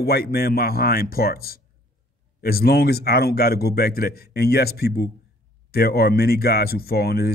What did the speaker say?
White man my hind parts. As long as I don't got to go back to that. And yes, people, there are many guys who fall into this.